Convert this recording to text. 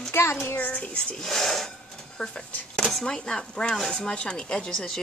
Got here. It's tasty. Perfect. This might not brown as much on the edges as you